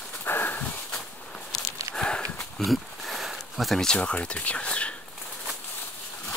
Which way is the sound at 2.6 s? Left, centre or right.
Centre.